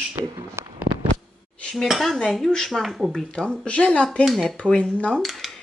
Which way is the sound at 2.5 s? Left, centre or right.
Centre.